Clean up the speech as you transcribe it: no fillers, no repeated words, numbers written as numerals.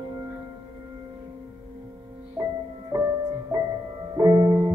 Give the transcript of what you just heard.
(no speech)